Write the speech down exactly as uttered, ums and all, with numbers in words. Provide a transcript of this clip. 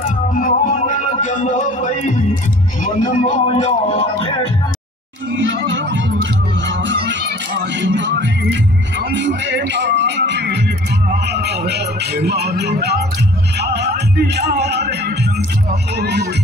Monel જલો ભઈ મન મોયો. આજ મારી અંબે મારે. મારું.